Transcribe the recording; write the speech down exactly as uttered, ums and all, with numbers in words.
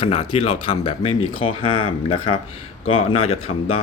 ขณะที่เราทำแบบไม่มีข้อห้ามนะครับ ก็น่าจะทำได้